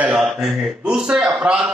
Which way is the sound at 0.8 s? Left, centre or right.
Centre.